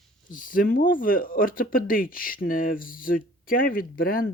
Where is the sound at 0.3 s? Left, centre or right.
Left.